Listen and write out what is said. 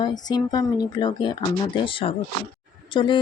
সিম্পা mini ব্লগে আপনাদের স্বাগত। চলে।